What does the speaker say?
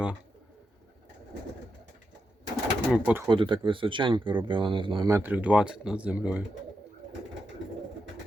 Ну, подходи так височенько робила, не знаю, метрів 20 над землею.